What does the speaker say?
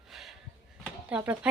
તો આપણે.